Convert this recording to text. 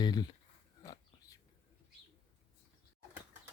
Eylül.